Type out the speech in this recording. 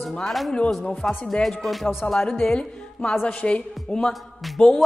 Maravilhoso, não faço ideia de quanto é o salário dele, mas achei uma boa.